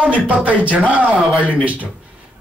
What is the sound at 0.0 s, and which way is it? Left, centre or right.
Speech, right.